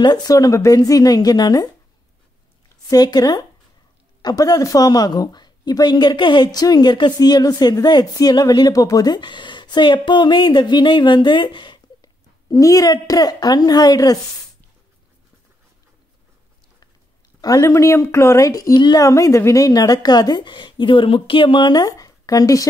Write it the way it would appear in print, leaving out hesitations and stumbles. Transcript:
So நம்ம பென்சீனை இங்கே நான் சேர்க்குறேன், அப்போ தான் அது ஃபார்ம் ஆகும். இப்போ இங்கே இருக்க ஹெச்சும் இங்கே இருக்க சிஎல்லும் சேர்ந்து தான் HCl வெளியில் போக போகுது. ஸோ எப்போவுமே இந்த வினை வந்து நீரற்ற anhydrous aluminium chloride இல்லாமல் இந்த வினை நடக்காது. இது ஒரு முக்கியமான கண்டிஷன்.